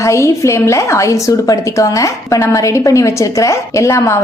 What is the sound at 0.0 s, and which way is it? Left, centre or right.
A woman's voice, left.